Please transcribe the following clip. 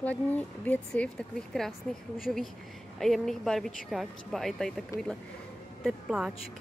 Základní věci v takových krásných růžových a jemných barvičkách, třeba i tady takovýhle tepláčky.